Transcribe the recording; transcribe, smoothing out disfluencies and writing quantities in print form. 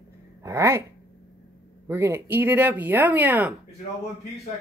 All right. We're going to eat it up. Yum, yum. Is it all one piece?